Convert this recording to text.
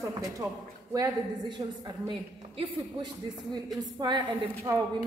From the top, where the decisions are made. If we push this, we'll inspire and empower women.